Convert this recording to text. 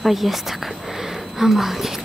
Поездок. Обалдеть.